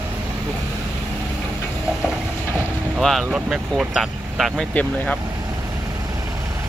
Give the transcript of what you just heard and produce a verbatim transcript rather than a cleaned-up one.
เพราะว่ารถแมคโครตักตักไม่เต็มเลยครับ